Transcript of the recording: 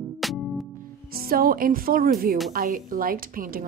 So in full review, I liked painting.